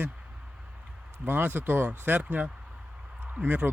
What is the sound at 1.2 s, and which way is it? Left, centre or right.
Speech, right.